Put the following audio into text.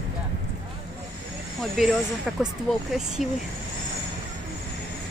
Вот береза, какой ствол красивый.